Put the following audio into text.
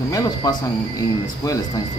Gemelos pasan en la escuela, están estudiando.